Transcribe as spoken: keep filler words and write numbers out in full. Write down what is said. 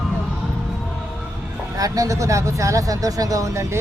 నాటినందుకు నాకు చాలా సంతోషంగా ఉందండి.